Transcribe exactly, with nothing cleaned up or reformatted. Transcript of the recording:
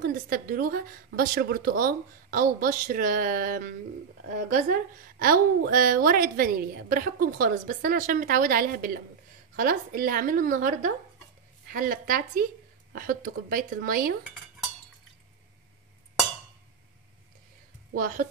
تستبدلوها بشر برتقال أو بشر جزر أو ورقة فانيليا، براحتكم خالص، بس أنا عشان متعوده عليها بالليمون. خلاص اللي هعمله النهارده، الحلة بتاعتي هحط كوباية المية وهحط.